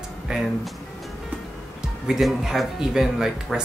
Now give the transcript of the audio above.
And we didn't have even like